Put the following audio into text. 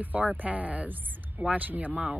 Far past watching your mouth.